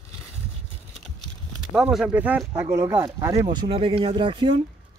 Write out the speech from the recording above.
Vamos a empezar a colocar, haremos una pequeña tracción.